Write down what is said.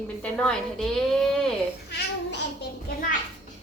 เป็นแต่น้อยแท้เด้ แม่เป็นกันหน่อย.